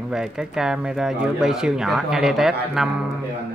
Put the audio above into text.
Về cái camera USB siêu nhỏ LTS 5.